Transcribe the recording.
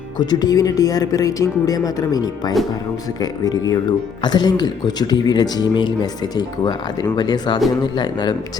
കൊച്ചു ടിവിന്റെ TRP rating കൂടിയാൽ മാത്രമേ ഇനി പഴയ കാർട്ടൂൺസൊക്കെ വരികയുള്ളൂ. അതല്ലെങ്കിൽ കൊച്ചു ടിവിയുടെ ജിമെയിൽ മെസ്സേജ് അയക്കുക. അതിനും വലിയ സാധ്യതയൊന്നുമില്ല, എന്നാലും.